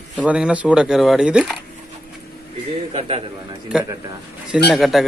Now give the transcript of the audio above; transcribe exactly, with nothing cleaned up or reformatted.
இது பார்த்தீங்கன்னா சூட கருவாடு. இது இது கட்டா கருவாடு, சின்ன கட்டா. சின்ன கட்டா.